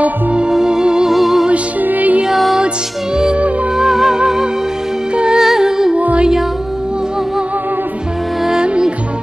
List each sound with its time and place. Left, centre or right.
0.5 s music: centre
1.1 s music: centre
1.8 s music: right
3.7 s music: centre
5.1 s music: right
5.4 s music: centre